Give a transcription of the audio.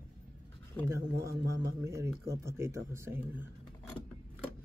Tingnan mo ang Mama Mary ko, pakita ko sa inyo.